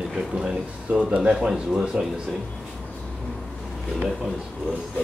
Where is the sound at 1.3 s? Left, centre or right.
Centre.